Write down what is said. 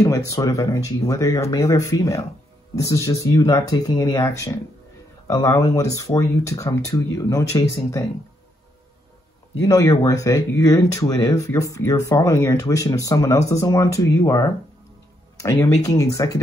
With sort of energy, whether you're male or female. This is just you not taking any action, allowing what is for you to come to you. No chasing thing. You know you're worth it. You're intuitive. You're following your intuition. If someone else doesn't want to, you are. And you're making executive